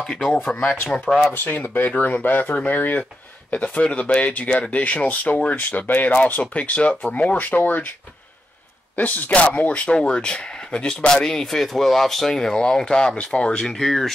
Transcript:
Door for maximum privacy in the bedroom and bathroom area. At the foot of the bed, you got additional storage. The bed also picks up for more storage. This has got more storage than just about any fifth wheel I've seen in a long time as far as interior.